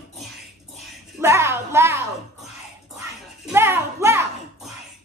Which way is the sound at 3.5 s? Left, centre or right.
Centre.